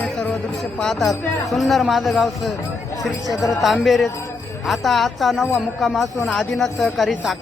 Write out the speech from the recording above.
सर्व दृश्य पाहतात. सुंदर माझं गाव श्री क्षेत्र तांभेरे. आता आजचा नववा मुक्काम असून आदिनाथ सहकारी साखर.